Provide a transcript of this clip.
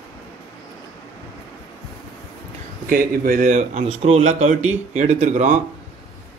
Okay, இப்போ இது அந்த ஸ்க்ரூலாம் கழட்டி எடுத்துருக்குறோம்.